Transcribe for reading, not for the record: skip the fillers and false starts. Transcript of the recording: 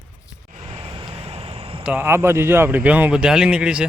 તો આ બાજુ જો આપણી ભેહું બધી હાલી નીકળી છે.